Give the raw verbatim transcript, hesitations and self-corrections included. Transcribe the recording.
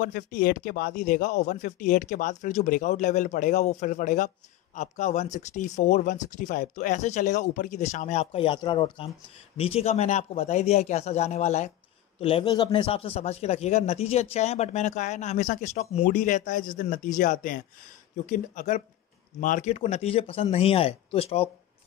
एक सौ अट्ठावन के बाद ही देगा और एक सौ अट्ठावन के बाद फिर जो ब्रेकआउट लेवल पड़ेगा वो फिर पड़ेगा आपका एक सौ चौंसठ, एक सौ पैंसठ। तो ऐसे चलेगा ऊपर की दिशा में आपका यात्रा डॉट कॉम। नीचे का मैंने आपको बता ही दिया है कैसा जाने वाला है। तो लेवल्स अपने हिसाब से समझ के रखिएगा। नतीजे अच्छे हैं, बट मैंने कहा है ना हमेशा कि स्टॉक मूडी रहता है जिस दिन नतीजे आते हैं, क्योंकि अगर मार्केट को नतीजे पसंद नहीं आए तो स्टॉक।